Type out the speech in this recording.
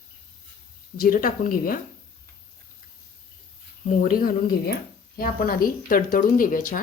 जिरं टाकून घेऊया, मोहरी घालून घेऊया. हे आपण आधी तडतडून देऊया छान.